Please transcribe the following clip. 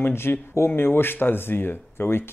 De homeostasia, que é o